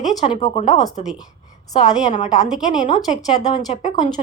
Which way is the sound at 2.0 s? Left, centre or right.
Left.